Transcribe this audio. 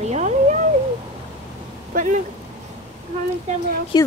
Ollie, Ollie. Put in the comments down below. He's